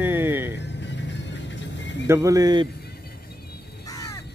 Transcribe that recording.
Double.